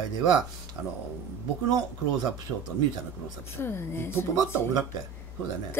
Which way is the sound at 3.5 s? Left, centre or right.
Left.